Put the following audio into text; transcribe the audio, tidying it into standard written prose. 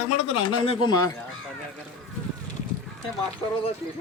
Mada nang nang koma.